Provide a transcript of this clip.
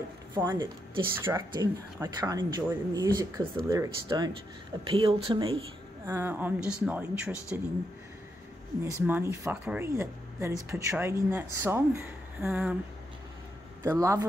Find it distracting. I can't enjoy the music because the lyrics don't appeal to me. I'm just not interested in this money fuckery that is portrayed in that song. The love